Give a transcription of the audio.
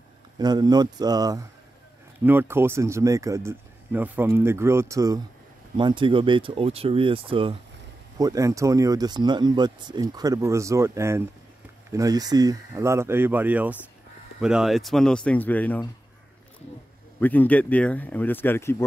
You know, the north coast in Jamaica, you know, from Negril to Montego Bay to Ocho Rios to Port Antonio, just nothing but incredible resort. And you know, you see a lot of everybody else, but it's one of those things where, you know, we can get there and we just got to keep working.